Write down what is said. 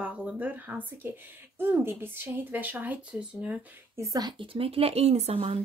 Bağlıdır. Hansı ki, indi biz şəhid və şahid sözünü izah etməklə eyni zamanda.